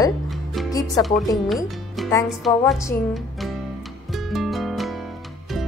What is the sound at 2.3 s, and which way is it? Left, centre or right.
Speech, centre.